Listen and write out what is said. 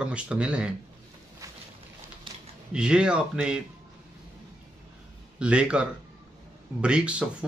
मुश्तमिल हैं। ये आपने लेकर बारीक।